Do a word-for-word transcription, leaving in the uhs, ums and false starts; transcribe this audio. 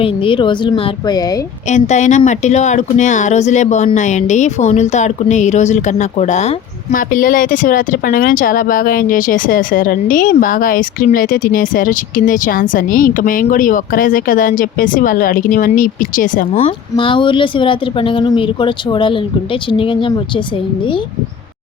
పోయింది, రోజులు మారిపోయాయి. ఎంతైనా మట్టిలో ఆడుకునే ఆ రోజులే బాగున్నాయండి, ఫోనులతో ఆడుకునే ఈ రోజుల కన్నా కూడా. మా పిల్లలు అయితే శివరాత్రి పండుగను చాలా బాగా ఎంజాయ్ చేసేసారండి. బాగా ఐస్ క్రీమ్లు అయితే తినేసారు, చిక్కిందే ఛాన్స్ అని. ఇంకా మేము కూడా ఈ ఒక్కరోజే కదా అని చెప్పేసి వాళ్ళు అడిగినవన్నీ ఇప్పించేసాము. మా ఊర్లో శివరాత్రి పండుగను మీరు కూడా చూడాలనుకుంటే చిన్నగంజాం వచ్చేసేయండి.